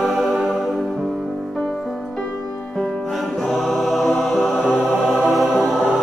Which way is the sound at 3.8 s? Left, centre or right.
Centre.